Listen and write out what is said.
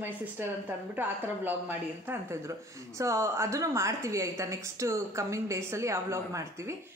My sister ಅಂತ ಅಂದ್ಬಿಟ್ಟು ಆ ಥರ ವ್ಲಾಗ್ ಮಾಡಿ ಅಂತ ಅಂತಿದ್ರು. ಸೊ ಅದನ್ನು ಮಾಡ್ತೀವಿ ಆಯ್ತಾ, ನೆಕ್ಸ್ಟ್ ಕಮ್ಮಿಂಗ್ ಡೇಸಲ್ಲಿ ಆ ವ್ಲಾಗ್ ಮಾಡ್ತೀವಿ.